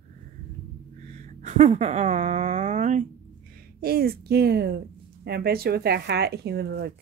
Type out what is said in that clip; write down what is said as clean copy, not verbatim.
Aww, he's cute. I bet you with that hat he would look